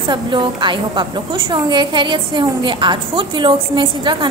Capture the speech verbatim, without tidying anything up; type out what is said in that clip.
सब लोग? I hope आप लोग खुश होंगे, खैरियत से होंगे। आज फूड व्लॉग्स में सिद्रा खान।